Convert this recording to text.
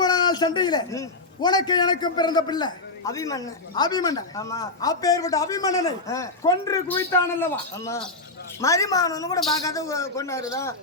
நாள் சண்டையில உனக்கு எனக்கும் பிறந்த பிள்ளை அபிமன்னன். அபிமன்னன். ஆமா. அப்பேற்பட்ட அபிமன்னனை கொன்று குவித்தான் அல்லவா? ஆமா. மருமானு கூட பார்க்காத கொண்டாருதான்.